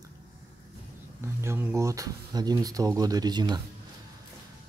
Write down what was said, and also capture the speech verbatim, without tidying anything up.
Найдем год. Одиннадцатого года резина.